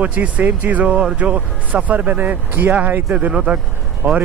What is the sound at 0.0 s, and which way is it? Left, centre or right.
Speech, right.